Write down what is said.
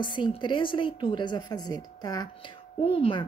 Assim, três leituras a fazer, tá? Uma